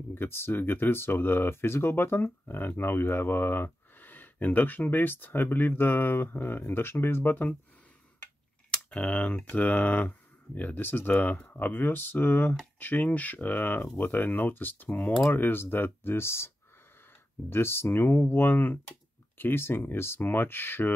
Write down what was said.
Get rid of the physical button, and now you have a induction based, I believe the induction based button. And yeah, this is the obvious change. What I noticed more is that this new one casing is much